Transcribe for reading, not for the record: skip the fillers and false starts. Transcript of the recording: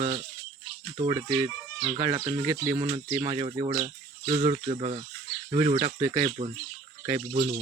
तोडते. गाडी आता मी घेतली म्हणून ते माझ्यावर एवढं रुजडतोय बघा. व्हिडिओ टाकतोय काही पण, काही पण बनवून.